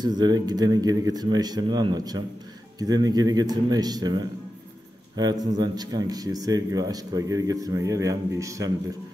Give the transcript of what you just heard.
Sizlere gideni geri getirme işlemini anlatacağım. Gideni geri getirme işlemi hayatınızdan çıkan kişiyi sevgi ve aşkla geri getirmeye yarayan bir işlemdir.